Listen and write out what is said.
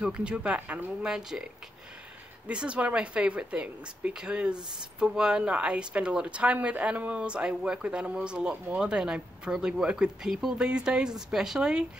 Talking to you about animal magic. This is one of my favorite things because, for one, I spend a lot of time with animals. I work with animals a lot more than I probably work with people these days, especially.